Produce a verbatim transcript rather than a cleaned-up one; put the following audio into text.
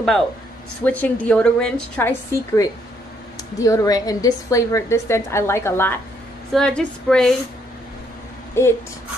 About switching deodorants, try Secret deodorant, and this flavor, this scent I like a lot. So I just spray it.